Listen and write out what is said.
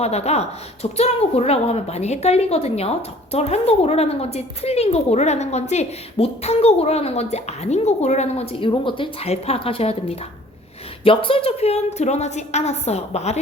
하다가 적절한 거 고르라고 하면 많이 헷갈리거든요. 적절한 거 고르라는 건지 틀린 거 고르라는 건지 못한 거 고르라는 건지 아닌 거 고르라는 건지 이런 것들 잘 파악하셔야 됩니다. 역설적 표현 드러나지 않았어요. 말을.